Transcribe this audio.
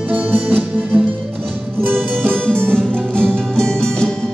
(no speech)